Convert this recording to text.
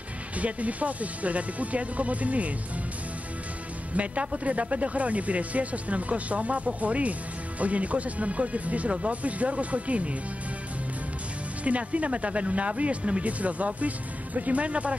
για την υπόθεση του Εργατικού Κέντρου Κομοτηνής. Μετά από 35 χρόνια υπηρεσίας στο αστυνομικό σώμα, αποχωρεί ο Γενικός Αστυνομικός Διευθυντής Ροδόπης Γιώργος Κοκκίνης. Στην Αθήνα μεταβαίνουν αύριο οι αστυνομικοί της Ροδόπης προκειμένου να